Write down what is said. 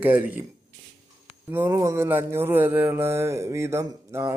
ആയിരിക്കും. 200 മുതൽ 500 വരെയുള്ള വീതം.